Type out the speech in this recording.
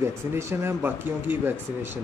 Vaccination है, बाकियों की वैक्सीनेशन।